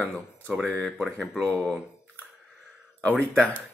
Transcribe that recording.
Sobre, por ejemplo, ahorita.